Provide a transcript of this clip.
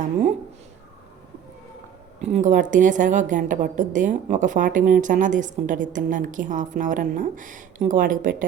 ఇంక వాడు తినేసరికి ఒక గంట పట్టుద్ది. ఒక 40 మినిట్స్ అన్నా తీసుకుంటాడు ఇది తినడానికి, half an hour అన్నా. ఇంక వాడికి పెట్టే.